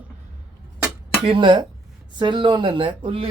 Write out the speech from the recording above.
പിന്നെ സെല്ലോൺ തന്നെ 1.